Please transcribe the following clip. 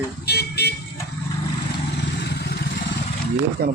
ఏం.